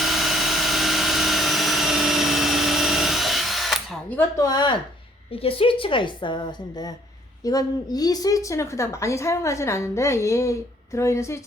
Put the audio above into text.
자, 이것 또한 이게 스위치가 있어요, 선생님들. 이건 이 스위치는 그닥 많이 사용하진 않는데 얘 들어있는 스위치.